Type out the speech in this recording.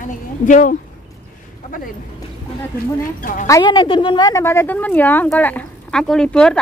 Yo. Apa, Din? Pantai Dunmun ya. Ayo nang Dunmun wae, nang Pantai Dunmun ya. Engko lek aku libur.